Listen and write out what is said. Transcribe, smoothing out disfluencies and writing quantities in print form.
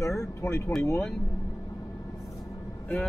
3rd, 2021. And